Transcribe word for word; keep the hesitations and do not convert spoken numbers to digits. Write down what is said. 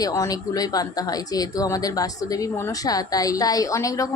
অনেকগুলোই পান্তা হয়, যেহেতু আমাদের বাস্তুদেবী মনসা, তাই তাই অনেক রকম।